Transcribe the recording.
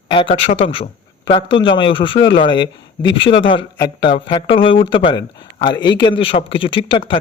18%। প্রাক্তন জামাই ও শ্বশুরের লড়াইয়ে দীপ্সিতা ধর একটা ফ্যাক্টর হয়ে উঠতে পারেন। আর এই কেন্দ্রে সব কিছু ঠিকঠাক।